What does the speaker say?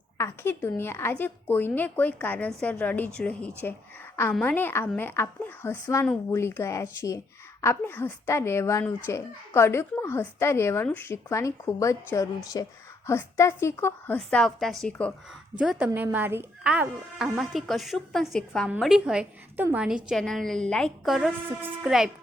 આખી દુનિયા આજે કોઈને કોઈ કારણસર રડી જ રહી છે. આમાંને આમે આપણે હસવાનું ભૂલી ગયા છીએ. આપણે હસતા રહેવાનું છે. કળિયુગમાં હસતા રહેવાનું શીખવાની ખૂબ જ જરૂર છે. હસતા શીખો, હસાવતા શીખો. જો તમને મારી આમાંથી કશુંક પણ શીખવા મળ્યું હોય તો મારી ચેનલને લાઈક કરો, સબસ્ક્રાઈબ.